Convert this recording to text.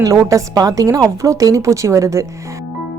Lotus பார்த்தீங்கன்னா அவ்வளோ தேனி பூச்சி வருது.